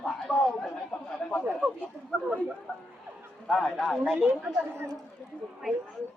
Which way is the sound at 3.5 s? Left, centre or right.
Centre.